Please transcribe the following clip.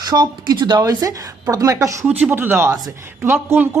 সব কিছু দেওয়া হয়েছে। প্রথমে একটা সূচিপত্র দেওয়া আছে, তোমার কোন কোন।